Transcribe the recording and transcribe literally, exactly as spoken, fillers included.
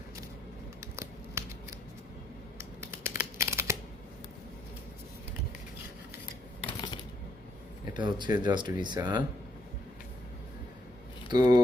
এটা হচ্ছে just visa. তো।